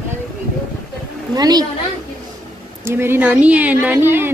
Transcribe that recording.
नानी, ये मेरी नानी है, नानी है।